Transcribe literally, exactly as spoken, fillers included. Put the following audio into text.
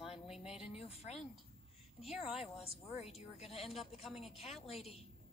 Finally made a new friend. And here I was worried you were going to end up becoming a cat lady.